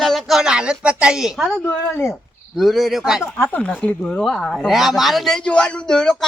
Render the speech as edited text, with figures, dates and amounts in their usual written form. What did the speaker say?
લખાવને હાલત પતાઈએ. હાલો દોયડો લે. દોરો રહ્યો. આ તો નકલી દોયડો આ તો. અરે, આ મારે નહીં જોવાનું, દોરો.